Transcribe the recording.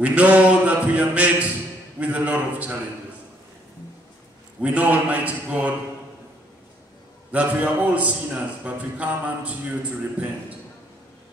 We know that we are met with a lot of challenges. We know, Almighty God, that we are all sinners, but we come unto you to repent.